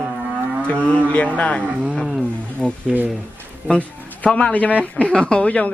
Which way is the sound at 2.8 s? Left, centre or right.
Right.